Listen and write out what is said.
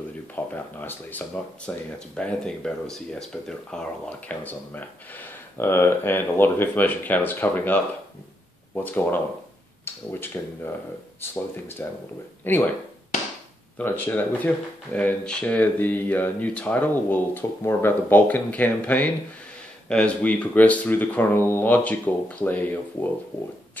Really do pop out nicely. So I'm not saying that's a bad thing about OCS, but there are a lot of counters on the map. And a lot of information counters covering up what's going on, which can slow things down a little bit. Anyway, thought I'd share that with you and share the new title. We'll talk more about the Balkan campaign as we progress through the chronological play of World War